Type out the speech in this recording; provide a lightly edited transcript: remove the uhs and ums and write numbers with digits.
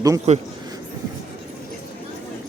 Думкою.